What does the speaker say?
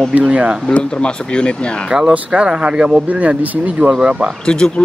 Mobilnya. Belum termasuk unitnya. Kalau sekarang harga mobilnya di sini jual berapa? 70.